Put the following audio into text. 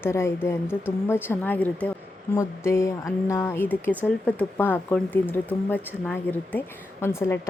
ಥರ ಇದೆ ಅಂತ ತುಂಬ ಚೆನ್ನಾಗಿರುತ್ತೆ. ಮುದ್ದೆ, ಅನ್ನ ಇದಕ್ಕೆ ಸ್ವಲ್ಪ ತುಪ್ಪ ಹಾಕ್ಕೊಂಡು ತಿಂದರೆ ತುಂಬ ಚೆನ್ನಾಗಿರುತ್ತೆ. ಒಂದ್ಸಲ.